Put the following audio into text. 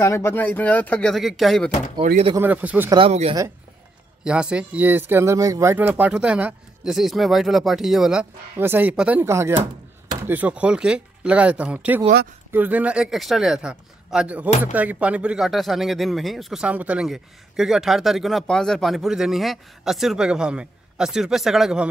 आने के बाद ना इतना ज़्यादा थक गया था कि क्या ही बताऊँ। और ये देखो मेरा फुसफुस ख़राब हो गया है यहाँ से। ये इसके अंदर में एक वाइट वाला पार्ट होता है ना, जैसे इसमें वाइट वाला पार्ट है ये वाला, वैसा ही पता नहीं कहाँ गया। तो इसको खोल के लगा देता हूँ। ठीक हुआ कि उस दिन ना एक एक्स्ट्रा लिया था। आज हो सकता है कि पानीपुरी का आटा सानेंगे दिन में ही, उसको शाम को तलेंगे, क्योंकि 18 तारीख को ना 5000 पानीपुरी देनी है 80 रुपये के भाव में, 80 रुपये सैकड़ा के भाव में।